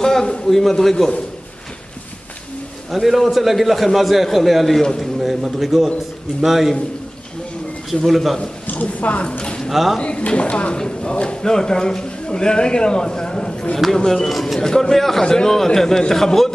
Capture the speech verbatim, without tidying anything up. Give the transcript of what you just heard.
הוא עם מדרגות. אני לא רוצה להגיד לכם מה זה יכול היה להיות עם מדרגות, עם מים, תחשבו לבד. תקופה. אה? תקופה. לא, אתה עולה הרגל אמרת. אני אומר, הכל ביחד, נו, תחברו.